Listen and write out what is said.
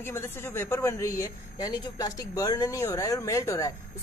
की मदद से जो वेपर बन रही है, यानी जो प्लास्टिक बर्न नहीं हो रहा है और मेल्ट हो रहा है।